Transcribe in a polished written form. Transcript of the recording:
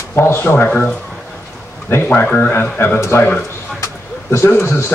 Paul Strohecker, Nate Wacker, and Evan Zeiders. The students and